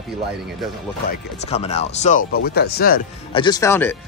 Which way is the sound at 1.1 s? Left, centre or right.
Centre.